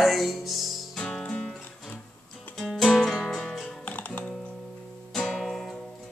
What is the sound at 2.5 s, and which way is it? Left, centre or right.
Music, centre.